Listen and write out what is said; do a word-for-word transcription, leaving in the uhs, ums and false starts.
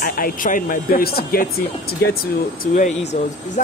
I, I tried my best to get him to get to, to where he is.